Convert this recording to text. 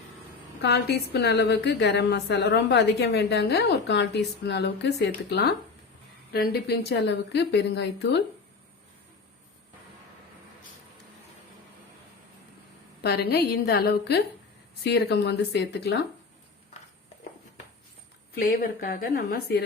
1/4 teaspoon அளவுக்கு கரம் மசாலா, ரொம்ப அதிகம் வேண்டாங்க, ஒரு 1/4 டீஸ்பூன் அளவுக்கு சேர்த்துக்கலாம். 2 பிஞ்ச் அளவுக்கு பெருங்காயத்தூள். பாருங்க, இந்த அளவுக்கு சீரகம் வந்து சேர்த்துக்கலாம். ஃப்ளேவருக்காக நம்ம சீரகம்.